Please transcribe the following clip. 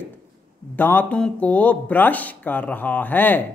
दांतों को ब्रश कर रहा है।